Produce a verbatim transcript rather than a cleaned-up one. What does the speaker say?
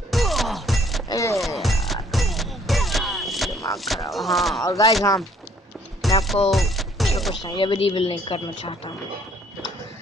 ए यार दिमाग खराब। हाँ और गाइस हाँ मैं आपको कुछ नहीं, ये भी रिवील नहीं करना चाहता हूँ।